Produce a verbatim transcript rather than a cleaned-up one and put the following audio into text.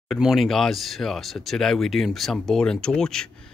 Good morning, guys. Yeah, so today we're doing some board and torch.